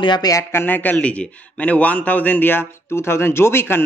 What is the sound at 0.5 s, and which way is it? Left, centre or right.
A man's voice, left.